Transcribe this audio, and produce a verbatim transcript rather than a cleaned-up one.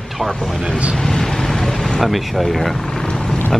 Tarpaulin is. Let me show you here. Let